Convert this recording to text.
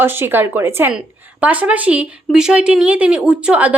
অস্বীকার করেছেন। পাশাপাশি বিষয়টি নিয়ে তিনি উচ্চ আদালত।